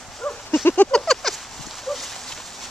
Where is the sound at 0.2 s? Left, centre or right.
Centre.